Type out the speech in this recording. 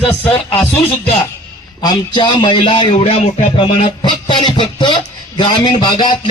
सण असून सुद्धा आमच्या महिला एवढ्या मोठ्या प्रमाणात फक्त आणि फक्त ग्रामीण भागातल्या.